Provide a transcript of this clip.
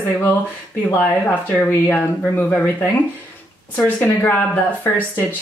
They will be live after we remove everything. So we're just going to grab that first stitch.